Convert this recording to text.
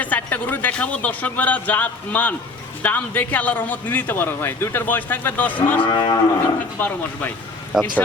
চারটা গরু দেখাবো, দর্শক ভাইরা জাত মান দাম দেখে আল্লাহর রহমত নিয়ে নিতে পারবে ভাই। দুইটার বয়স থাকবে 10 মাস, দুইটার থাকবে 12 মাস ভাই। আচ্ছা।